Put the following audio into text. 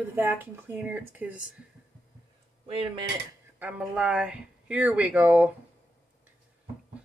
The vacuum cleaner, it's because, wait a minute, I'm a lie. Here we go.